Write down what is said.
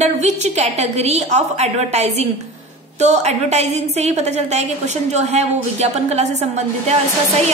Which category of advertising? तो advertising से ही पता चलता है कि क्वेश्चन जो है वो विज्ञापन कला से संबंधित है और इसका सही